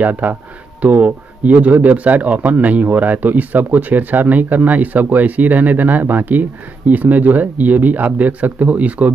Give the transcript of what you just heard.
था, तो ये जो है वेबसाइट ओपन नहीं हो रहा है। तो इस सब को छेड़छाड़ नहीं करना है, इस सब को ऐसे ही रहने देना है। बाकी इसमें जो है ये भी आप देख सकते हो, इसको।